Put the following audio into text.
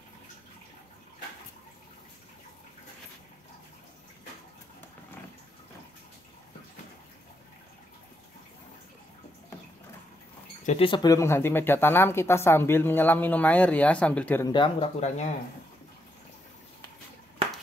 Jadi sebelum mengganti media tanam, kita sambil menyelam minum air ya, sambil direndam kura-kuranya.